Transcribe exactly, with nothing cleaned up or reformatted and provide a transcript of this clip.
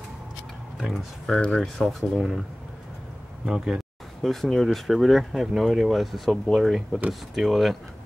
Thing's very, very soft aluminum. No good. Loosen your distributor. I have no idea why this is so blurry, but just deal with it.